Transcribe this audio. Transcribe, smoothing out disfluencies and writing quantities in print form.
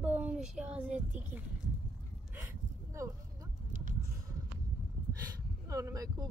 بابا میشه آزادی کنی. No. No, no.